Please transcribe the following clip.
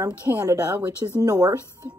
Canada, which is north.